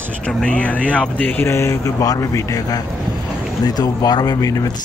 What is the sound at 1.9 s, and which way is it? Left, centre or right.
Speech, left.